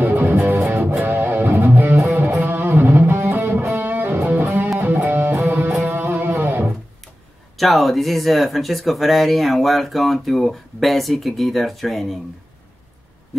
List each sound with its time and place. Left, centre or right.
0.0 s music: right
7.5 s speech: centre